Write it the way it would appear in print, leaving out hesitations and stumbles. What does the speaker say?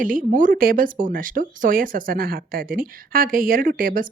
ಇಲ್ಲಿ 3 ಟೇಬಲ್ ಸ್ಪೂನಷ್ಟು ಸೋಯಾ ಸಾಸನ್ನು ಹಾಕ್ತಾ ಇದ್ದೀನಿ. ಹಾಗೆ 2 ಟೇಬಲ್